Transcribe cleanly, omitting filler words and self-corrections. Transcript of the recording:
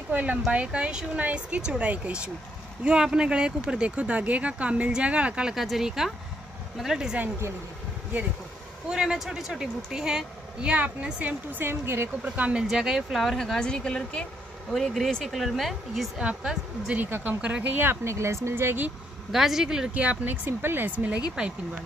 कोई लंबाई का इशू ना इसकी चौड़ाई का इशू। यो आपने गले के ऊपर देखो धागे का काम मिल जाएगा, हल्का हल्का जरी का, मतलब डिजाइन के लिए। ये देखो पूरे में छोटी छोटी बूटी है। ये आपने same to same घेरे के ऊपर काम मिल जाएगा। ये फ्लावर है गाजरी कलर के और ये ग्रे से कलर में ये आपका जरी का काम कर रखा है। ये आपने एक लेस मिल जाएगी गाजरी कलर की, आपने एक सिंपल लेस मिलेगी पाइपिंग वाली।